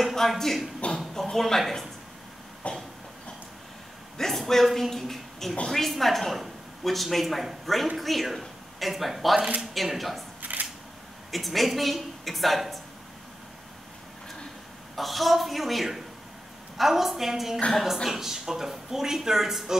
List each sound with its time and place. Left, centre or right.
0.0 s speech: centre
0.9 s a sound: centre
2.6 s train: left
4.2 s a woman's voice: centre
10.4 s a sound: right
11.3 s a woman's voice: centre
15.0 s a woman's voice: centre